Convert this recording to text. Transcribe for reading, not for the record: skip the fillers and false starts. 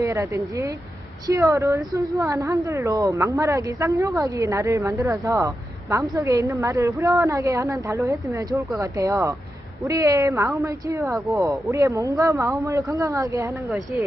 라든지 10월은 순수한 한글로 막말하기 쌍욕하기 날을 만들어서 마음속에 있는 말을 후련하게 하는 달로 했으면 좋을 것 같아요. 우리의 마음을 치유하고 우리의 몸과 마음을 건강하게 하는 것이.